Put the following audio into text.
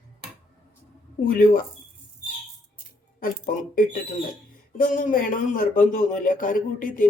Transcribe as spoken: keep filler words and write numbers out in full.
ഉലുവ അല്പം ഇട്ടിട്ടുണ്ട്. ഇതൊന്നും വേണമെന്ന് നിർബന്ധമൊന്നുമില്ല. കറി കൂട്ടി.